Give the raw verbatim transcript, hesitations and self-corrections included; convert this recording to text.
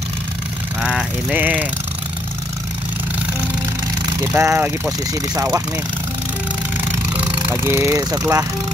Nah, ini kita lagi posisi di sawah nih. Lagi setelah.